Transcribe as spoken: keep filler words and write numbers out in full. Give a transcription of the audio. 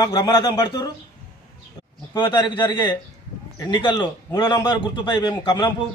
మాకు బ్రహ్మరథం పడుతుర్రు. ముప్పై తారీఖు జరిగే ఎన్నికల్లో మూడో నంబర్ గుర్తుపై మేము కమలం పువ్వు.